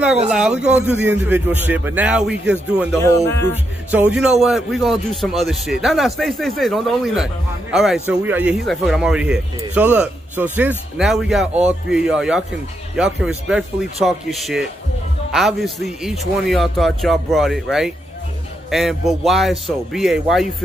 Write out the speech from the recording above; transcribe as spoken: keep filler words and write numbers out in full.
Not gonna lie, I was gonna do the individual shit, but now we just doing the whole group. Sh- so you know what? We gonna do some other shit. No, no, stay, stay, stay. Don't, don't leave nothing. All right, so we are. Yeah, he's like, fuck it, I'm already here. Yeah. So look, so since now we got all three of y'all, y'all can y'all can respectfully talk your shit. Obviously, each one of y'all thought y'all brought it, right? And but why so? B A, why you feel?